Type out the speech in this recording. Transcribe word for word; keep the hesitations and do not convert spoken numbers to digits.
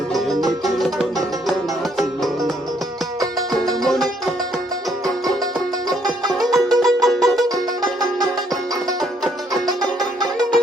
যে নিঠুর বন্ধু জানা ছিল না। তোর মনে।